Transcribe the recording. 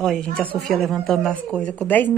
Olha, gente, a Sofia levantando as coisas com 10